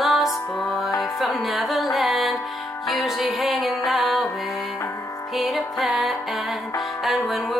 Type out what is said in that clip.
Lost boy from Neverland, usually hanging out with Peter Pan. And when we're